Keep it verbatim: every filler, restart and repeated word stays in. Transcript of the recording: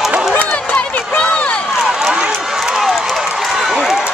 Run, baby, run!